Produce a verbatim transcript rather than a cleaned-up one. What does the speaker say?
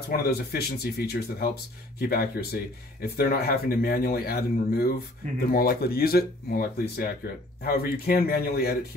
One of those efficiency features that helps keep accuracy. If they're not having to manually add and remove, mm-hmm. they're more likely to use it, more likely to stay accurate. However, you can manually edit here.